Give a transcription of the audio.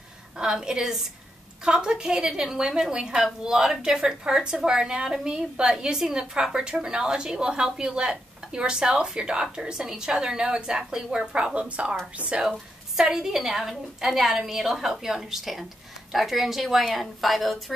It is complicated in women. We have a lot of different parts of our anatomy, but using the proper terminology will help you let yourself, your doctors, and each other know exactly where problems are. So study the anatomy. It'll help you understand. Dr. NGYN 503.